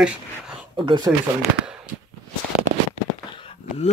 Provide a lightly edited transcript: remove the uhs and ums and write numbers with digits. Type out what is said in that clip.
I'm gonna say something.